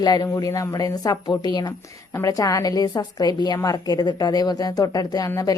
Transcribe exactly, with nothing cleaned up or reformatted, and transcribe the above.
എല്ലാവരും കൂടി നമ്മളെ ഒന്ന് സപ്പോർട്ട് ചെയ്യണം. നമ്മുടെ ചാനൽ സബ്സ്ക്രൈബ് ചെയ്യാൻ മറക്കരുത് കേട്ടോ. അതേപോലെ തന്നെ തൊട്ടടുത്ത് കാണുന്ന ബെൽ.